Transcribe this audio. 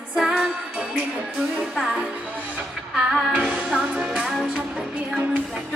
3ไม่มีคนคุยไป อายตอนจบแล้วฉันคนเดียวมันแปลก。